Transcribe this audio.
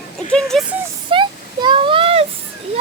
İkincisi ise yavaş.